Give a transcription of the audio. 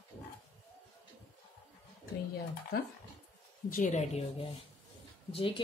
तो ये आपका जे रेडी हो गया है। जे के।